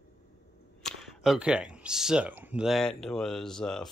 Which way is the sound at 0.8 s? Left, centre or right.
Centre.